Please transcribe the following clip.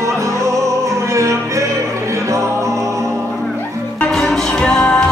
Buduje piękny dom. Świat.